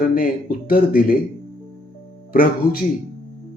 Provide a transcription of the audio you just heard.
ने उत्तर दिले, प्रभूजी.